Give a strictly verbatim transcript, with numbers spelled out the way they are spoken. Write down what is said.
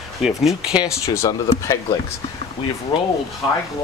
We have new casters under the peg legs. We have rolled high gloss.